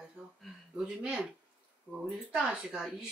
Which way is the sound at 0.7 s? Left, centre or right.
Centre.